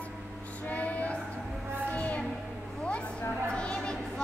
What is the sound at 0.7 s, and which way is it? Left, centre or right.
Music, left.